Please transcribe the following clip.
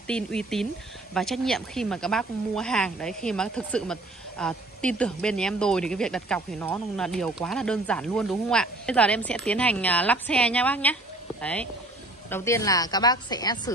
Tin, uy tín và trách nhiệm khi mà các bác mua hàng. Đấy, khi mà thực sự mà tin tưởng bên nhà em rồi thì cái việc đặt cọc thì nó là điều quá là đơn giản luôn, đúng không ạ? Bây giờ em sẽ tiến hành lắp xe nha bác nhé. Đấy. Đầu tiên là các bác sẽ sử